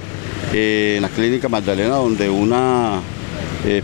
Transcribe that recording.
En la clínica Magdalena, donde una